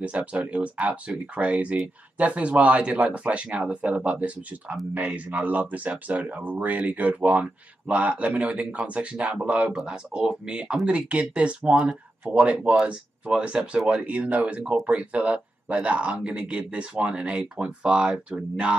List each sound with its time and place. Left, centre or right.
0.0 s speech: right